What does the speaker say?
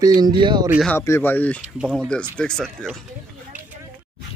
पे इंडिया और यहाँ पे भाई बांग्लादेश, देख सकते हो।